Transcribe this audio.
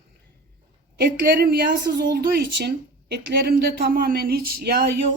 Etlerim yağsız olduğu için etlerimde tamamen hiç yağ yok.